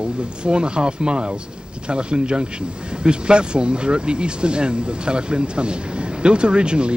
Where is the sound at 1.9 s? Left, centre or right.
Right.